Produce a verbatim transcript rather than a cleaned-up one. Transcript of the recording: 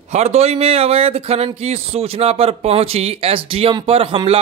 हरदोई में अवैध खनन की सूचना पर पहुंची S D M पर हमला।